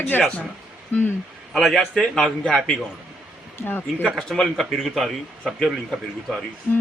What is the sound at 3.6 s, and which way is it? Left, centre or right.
Speech, left.